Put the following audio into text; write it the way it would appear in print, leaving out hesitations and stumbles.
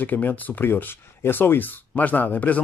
Superiores. É só isso, mais nada. A empresa.